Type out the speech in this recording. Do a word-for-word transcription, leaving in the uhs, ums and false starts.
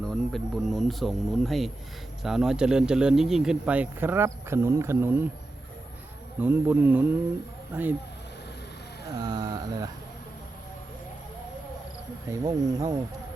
นุนเป็นบุญหนุนส่งหนุนให้สาวน้อยเจริญเจริญยิ่งยิ่งขึ้นไปครับ ขนุนขนุน หนุนบุญหนุนให้ อ่าอะไรล่ะ ให้วงเฮา